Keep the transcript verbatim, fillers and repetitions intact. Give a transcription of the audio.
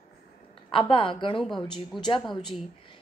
आबा, गणू भाऊजी, गुजा भाऊजी.